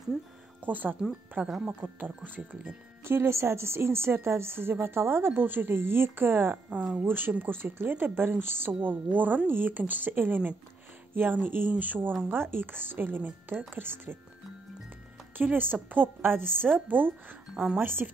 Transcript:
Қосатын программа кодтары көрсетілген. Келесі әдіс insert әдісі деп аталады. Бұл жерде екі өлшем көрсетіледі. Біріншісі ол орын, екіншісі элемент. Яғни и-інші орынға x элементті кірістіреді. Келесі pop әдісі, бұл массив.